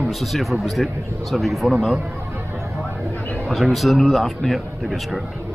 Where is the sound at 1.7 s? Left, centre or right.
Centre.